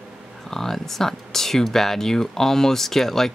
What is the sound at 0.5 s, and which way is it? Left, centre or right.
Speech, centre.